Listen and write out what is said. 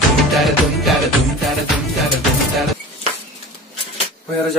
Bhaiya.